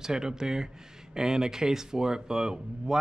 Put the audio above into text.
Set up there and a case for it, but